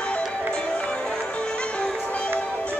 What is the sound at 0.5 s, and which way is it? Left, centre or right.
Music, centre.